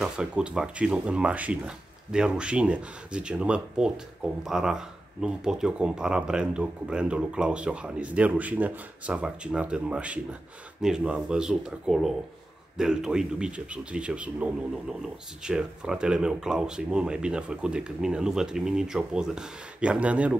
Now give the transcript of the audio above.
Făcut vaccinul în mașină. De rușine, zice, nu mă pot compara, nu-mi pot eu compara brandul cu brandul lui Klaus Iohannis. De rușine s-a vaccinat în mașină. Nici nu am văzut acolo deltoidul, bicepsul, tricepsul, nu, nu, nu, nu, nu. Zice, fratele meu Klaus e mult mai bine făcut decât mine, nu vă trimit nicio poză. Iar Nea Nelu